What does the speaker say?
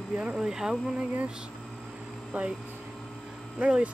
I don't really have one, I guess. Like, I'm not really.